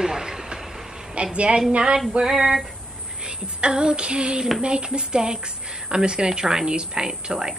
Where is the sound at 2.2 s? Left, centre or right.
Centre.